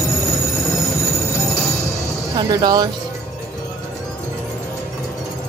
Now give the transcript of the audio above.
$100.